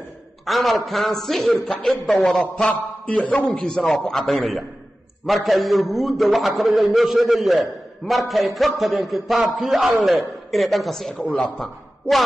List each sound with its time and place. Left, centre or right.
0.5 s a man's voice: centre
2.3 s a man's voice: centre